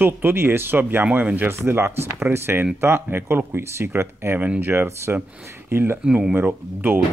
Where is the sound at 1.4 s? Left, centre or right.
Right.